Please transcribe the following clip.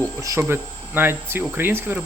Щоб навіть ці українські виробники.